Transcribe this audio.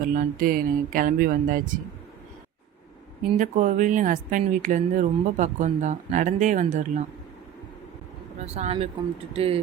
வரலான்ட்டு நாங்கள் கிளம்பி வந்தாச்சு. இந்த கோவில் எங்கள் ஹஸ்பண்ட் வீட்டிலேருந்து ரொம்ப பக்கம்தான், நடந்தே வந்துடலாம். அப்புறம் சாமி கும்பிட்டுட்டு.